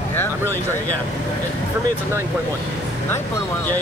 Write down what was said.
Yeah? I'm really enjoying it, yeah. For me, it's a 9.1. 9.1? Yeah.